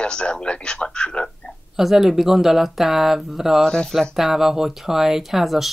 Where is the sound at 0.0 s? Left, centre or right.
Centre.